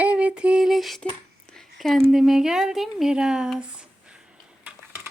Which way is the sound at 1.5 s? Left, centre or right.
Centre.